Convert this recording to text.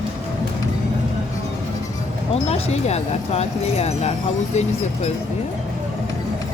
Onlar şeye geldiler, tatile geldiler. Havuz deniz yaparız diye.